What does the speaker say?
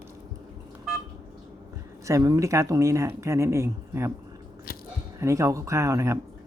ใส่ memory card ตรงนี้นะฮะแค่นั้นเองนะครับ อันนี้เขาคร่าวๆนะครับ